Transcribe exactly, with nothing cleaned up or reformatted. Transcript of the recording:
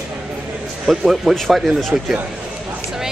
What, what, what's fighting in this weekend?